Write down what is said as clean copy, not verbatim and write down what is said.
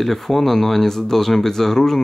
Телефона, но они должны быть загружены.